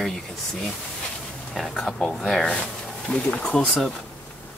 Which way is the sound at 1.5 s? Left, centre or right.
Centre.